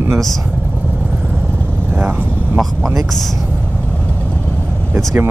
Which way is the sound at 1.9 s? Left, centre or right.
Right.